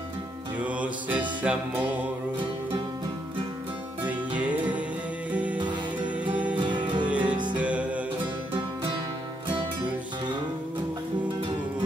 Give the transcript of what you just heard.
Dios es amor, belleza, dulzura.